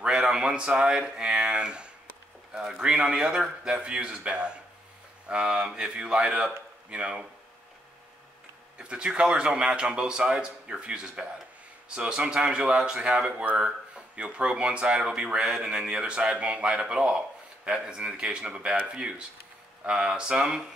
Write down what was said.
Red on one side and green on the other, that fuse is bad. If you light up, you know, if the two colors don't match on both sides, your fuse is bad. So sometimes you'll actually have it where you'll probe one side, it'll be red, and then the other side won't light up at all. That is an indication of a bad fuse. Some